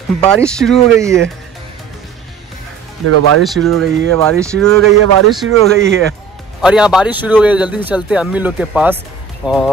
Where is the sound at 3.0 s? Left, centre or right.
Right.